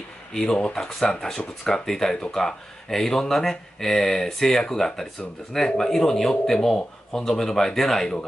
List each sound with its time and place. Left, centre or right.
0.3 s speech: centre